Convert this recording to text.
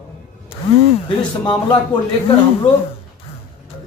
फिर इस मामला को लेकर हम लोग।